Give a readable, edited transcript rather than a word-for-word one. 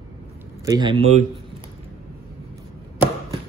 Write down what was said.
Phi 20.